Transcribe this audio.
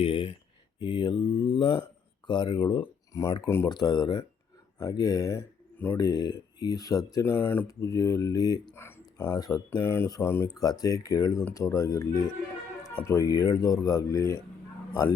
ಈ ಎಲ್ಲ ಕಾರ್ಯಗಳು ಮಾಡ್ಕೊಂಡು ಬರ್ತಾಯಿದ್ದಾರೆ. ಹಾಗೆ ನೋಡಿ, ಈ ಸತ್ಯನಾರಾಯಣ ಪೂಜೆಯಲ್ಲಿ ಆ ಸತ್ಯನಾರಾಯಣ ಸ್ವಾಮಿ ಕತೆ ಕೇಳಿದಂಥವ್ರಾಗಿರಲಿ ಅಥವಾ ಹೇಳ್ದವ್ರಿಗಾಗಲಿ. ಅಲ್ಲಿ.